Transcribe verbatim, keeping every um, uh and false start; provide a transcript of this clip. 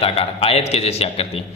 आकार, आयत के जैसी आकृति।